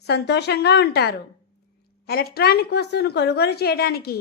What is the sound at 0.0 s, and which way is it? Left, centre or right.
A woman's voice, left.